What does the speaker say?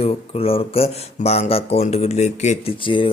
ഉള്ളവർക്ക് ബാങ്ക് അക്കൗണ്ടുകളിലേക്ക് എത്തിച്ചേരുക.